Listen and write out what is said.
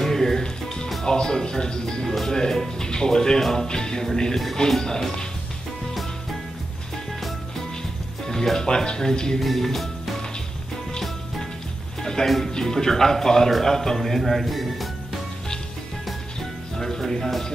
Here also turns into a bed if you pull it down if you ever need it to queen size. And we got flat screen TV. I think you can put your iPod or iPhone in right here. So they're pretty high tech.